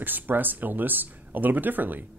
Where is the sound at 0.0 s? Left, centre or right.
Right.